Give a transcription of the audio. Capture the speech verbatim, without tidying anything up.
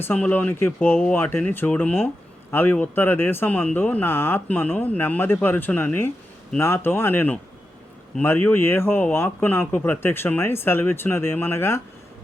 దేశములోనికి పోవు వాటిని చూడుము, అవి ఉత్తర దేశమందు నా ఆత్మను నెమ్మదిపరచునని నాతో అనెను. మరియు యెహోవా వాక్కు నాకు ప్రత్యక్షమై సెలవిచ్చినదేమనగా.